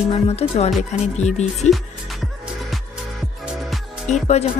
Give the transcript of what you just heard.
পরিমাণ মতো জল এখানে দিয়ে দিয়েছি। এরপর যখন